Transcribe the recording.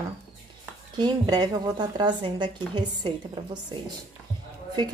Que em breve eu vou estar trazendo aqui receita para vocês. Fica